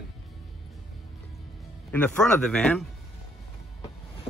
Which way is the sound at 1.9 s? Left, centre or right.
Centre.